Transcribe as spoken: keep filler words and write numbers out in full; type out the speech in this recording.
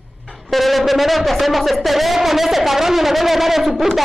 Pero lo primero que hacemos es te veo con ese cabrón y le voy a dar en su puta.